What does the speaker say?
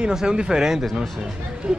No sé, son diferentes, no sé.